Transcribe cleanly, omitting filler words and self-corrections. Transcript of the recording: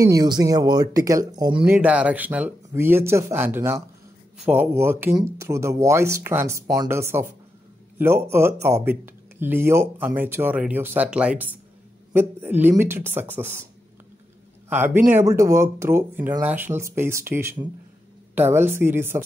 Using a vertical omnidirectional VHF antenna for working through the voice transponders of low Earth orbit LEO amateur radio satellites with limited success. I've been able to work through International Space Station Tevel series of